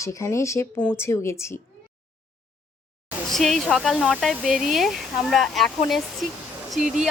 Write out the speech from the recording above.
সেখানে এসে পৌঁছেও গেছি। সেই সকাল 9টায় বেরিয়ে আমরা এখন এসেছি।